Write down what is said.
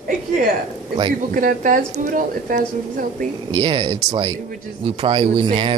I can't. If people could have fast food, if fast food was healthy. Yeah, it's like we probably wouldn't have.